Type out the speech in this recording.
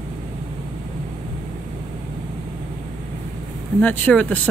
I'm not sure what the